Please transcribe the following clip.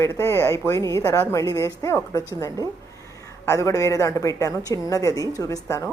పెడితే అయిపోయినాయి. తర్వాత మళ్ళీ వేస్తే ఒకటి వచ్చిందండి. అది కూడా వేరే దాంట్లో పెట్టాను, చిన్నది, అది చూపిస్తాను.